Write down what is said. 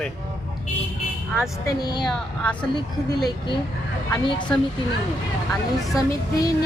आज त्यांनी असं लेखी दिलं की आम्ही एक समिती नेमू आणि समिती.